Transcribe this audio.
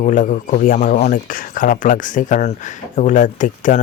এগুলো খুবই আমার অনেক খারাপ লাগছে, কারণ এগুলা দেখতে অনেক।